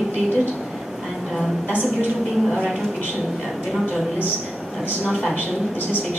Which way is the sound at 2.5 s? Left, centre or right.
Centre.